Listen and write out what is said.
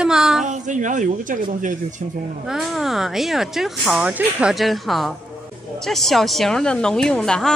吗？啊，这原来有个这个东西就轻松了。啊，哎呀，真好，这可真好，这小型的农用的哈。